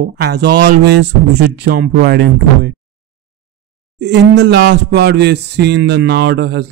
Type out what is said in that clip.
As always, we should jump right into it. In the last part, we have seen that Naruto has